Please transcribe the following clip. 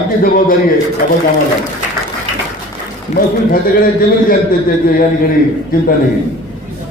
आमची जबाबदारी आहे आपण कामाला. महसूल खात्याकडे जमीन या ठिकाणी चिंता नाही.